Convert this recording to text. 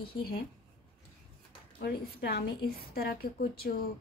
ही है। और इस ब्रा में इस तरह के कुछ।